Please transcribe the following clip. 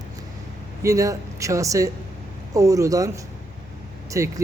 Yine kase Euro'dan tekli.